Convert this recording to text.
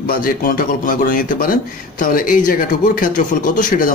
বা যে কোনোটা কল্পনা করে নিতে পারেন, তাহলে এই জায়গাটুকুর ক্ষেত্রফল কত সেটা।